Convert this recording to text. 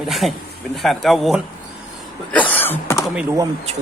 ไม่ได้ เป็นถ่าน9โวลต์ ก็ไม่รู้ว่ามัน